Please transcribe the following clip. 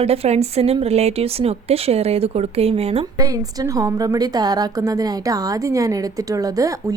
നിങ്ങളുടെ ഫ്രണ്ട്സിനും റിലേറ്റീവ്സിനും ഒക്കെ ഷെയർ ചെയ്ത് കൊടുക്കുകയും വേണം. Instant home remedy തയ്യാറാക്കുന്നതിനായിട്ട് ആദ്യം ഞാൻ എടുത്തിട്ടുള്ളത്